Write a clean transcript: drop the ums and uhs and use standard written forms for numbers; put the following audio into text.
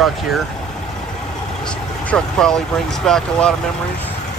Truck here. This truck probably brings back a lot of memories.